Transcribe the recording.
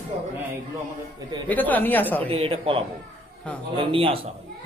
হ্যাঁ, এগুলো আমাদের এটা তো নিয়ে আসা হয়। এটা কলাবো। হ্যাঁ। এটা নিয়ে আসা হয়।